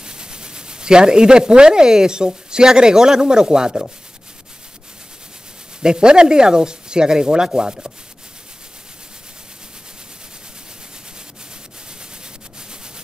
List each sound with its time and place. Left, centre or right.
0.0 s speech: right
5.8 s speech: right